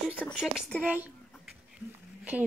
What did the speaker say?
Do some tricks today? Can you